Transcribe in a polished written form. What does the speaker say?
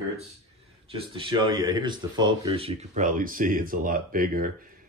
Just to show you, here's the Folkerts. You could probably see it's a lot bigger.